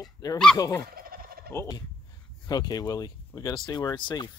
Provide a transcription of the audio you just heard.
There we go. Oh. Okay, Willie, we got to stay where it's safe.